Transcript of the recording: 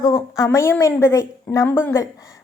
அமையும் என்பதை நம்புங்கள்.